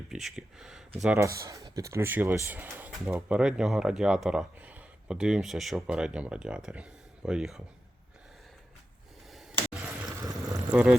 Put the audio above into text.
Пічки. Зараз підключилось до переднього радіатора. Подивимося, що в передньому радіаторі. Поїхали.